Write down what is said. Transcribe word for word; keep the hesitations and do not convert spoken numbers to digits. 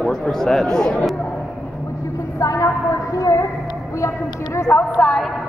Work for sets. Which you can sign up for here. We have computers outside.